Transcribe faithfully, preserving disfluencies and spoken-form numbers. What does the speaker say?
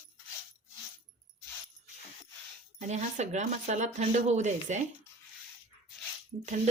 आणि हा सगळा मसाला थंड होऊ द्यायचा आहे. थंड.